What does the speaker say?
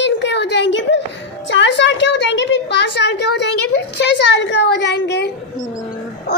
के हो जाएंगे, फिर 4 साल के हो जाएंगे, फिर 5 साल के हो जाएंगे, फिर 6 साल के हो जाएंगे। और।